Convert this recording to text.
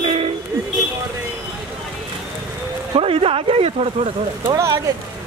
थोड़ा इधर आगे आइए, थोड़ा थोड़ा थोड़ा थोड़ा आगे।